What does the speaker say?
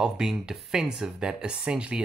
Of being defensive that essentially